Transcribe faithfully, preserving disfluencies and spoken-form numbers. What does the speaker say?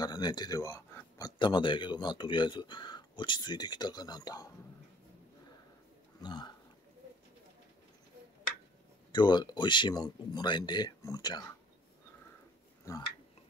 からね、手では。まだまだやけど、まあとりあえず落ち着いてきたかなと。なあ。今日は美味しいもんもらえんで、もんちゃん。なあ。